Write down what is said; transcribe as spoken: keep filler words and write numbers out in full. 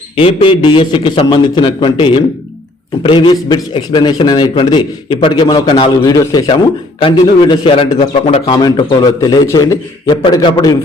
AP డిఎస్సికి సంబంధించినటువంటి previous bits explanation అనేటువంటిది ఇప్పటికే మనం ఒక నాలుగు వీడియోస్ చేశాము. కంటిన్యూ వీడియోస్ చేయాలంటే తప్పకుండా కామెంట్ రూపంలో తెలియచేయండి. ఎప్పటికప్పుడు.